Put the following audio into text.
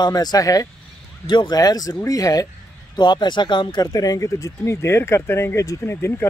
काम ऐसा है जो गैर ज़रूरी है तो आप ऐसा काम करते रहेंगे तो जितनी देर करते रहेंगे, जितने दिन।